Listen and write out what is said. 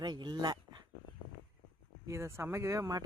இல்லை. இதை சமைக்கவே மாட்டேன்.